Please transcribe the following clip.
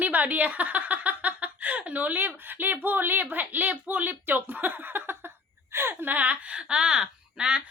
มีบ่าวเดีย หนูรีบรีบพูดรีบรีบพูดรีบจบ นะคะ นะ